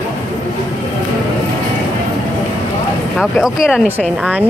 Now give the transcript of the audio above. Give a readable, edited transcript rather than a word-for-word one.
Okay, okay ra ni sa inani.